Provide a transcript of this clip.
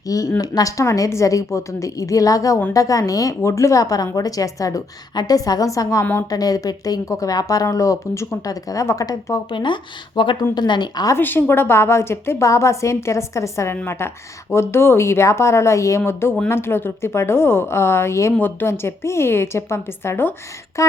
నష్టం అనేది జరిగిపోతుంది. ఇది ఇలాగా ఉండగానే వడ్లు వ్యాపారం కూడా చేస్తాడు. అంటే సగం సగం అమౌంట్ అనేది పెడితే ఇంకొక వ్యాపారంలో పుంజుకుంటుంది కదా, ఒకటి పోకపోయినా ఒకటి ఉంటుందని. ఆ విషయం కూడా బాబాకు చెప్తే బాబా సేమ్ తిరస్కరిస్తాడనమాట. వద్దు, ఈ వ్యాపారంలో ఏమొద్దు, ఉన్నంతలో తృప్తిపడు, ఏం వద్దు అని చెప్పి పంపిస్తాడు. కానీ.